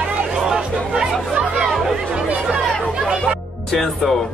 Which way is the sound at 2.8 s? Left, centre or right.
Centre.